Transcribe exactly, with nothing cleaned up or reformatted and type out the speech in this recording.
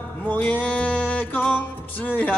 Mojego przyjaciela.